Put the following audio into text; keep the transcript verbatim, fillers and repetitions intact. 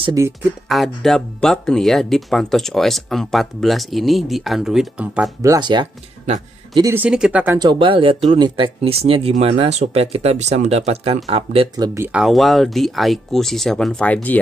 Sedikit ada bug nih ya di Funtouch O S empat belas ini di Android empat belas ya. Nah, jadi di sini kita akan coba lihat dulu nih teknisnya gimana supaya kita bisa mendapatkan update lebih awal di iQOO C tujuh lima G ya.